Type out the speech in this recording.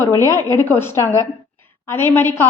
ஒரு வழியாக எடுக்க வச்சிட்டாங்க. அதே மாதிரி.